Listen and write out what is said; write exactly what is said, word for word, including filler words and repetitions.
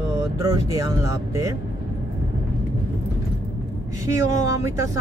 Drojdia în lapte. Și eu am uitat să